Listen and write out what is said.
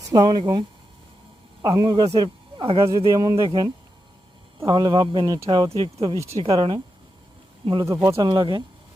আসসালামু আলাইকুম। আঙুর গাছের আগা যদি এমন দেখেন তাহলে ভাববেন এটা অতিরিক্ত বৃষ্টির কারণে মূলত পচান লাগে।